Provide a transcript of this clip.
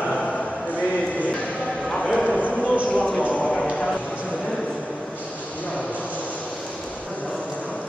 Profundo, solo hacia.